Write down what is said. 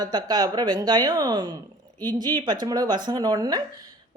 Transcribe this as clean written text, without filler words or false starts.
அப்புறம் வெங்காயம், இஞ்சி, பச்சை மிளகு வசங்கினோடனே.